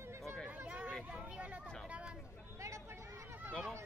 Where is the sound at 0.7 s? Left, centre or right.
Right.